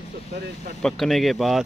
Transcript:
पकने के बाद।